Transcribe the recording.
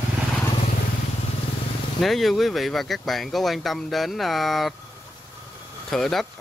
Nếu như quý vị và các bạn có quan tâm đến thửa đất.